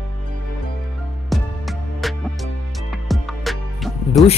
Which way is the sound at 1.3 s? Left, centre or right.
Centre.